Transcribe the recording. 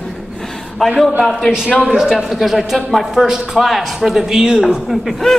I know about this yoga stuff because I took my first class for The View.